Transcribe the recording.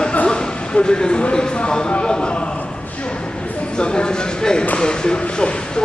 Or you're going to be looking to call them blood money. Sometimes it's just paid to go to. So.